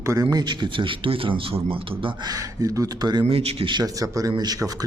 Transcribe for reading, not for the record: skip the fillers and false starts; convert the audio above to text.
Перемички, це ж той трансформатор, да? Йдуть перемички, зараз ця перемичка.